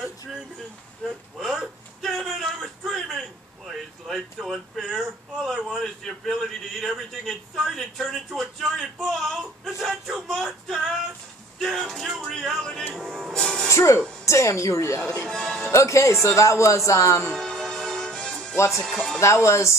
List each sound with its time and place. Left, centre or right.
1.0 s a sound: centre
11.6 s music: centre
13.7 s music: left
14.2 s speech: left
15.2 s music: centre
15.7 s speech: left
17.4 s music: centre
18.7 s speech: centre
19.1 s speech: left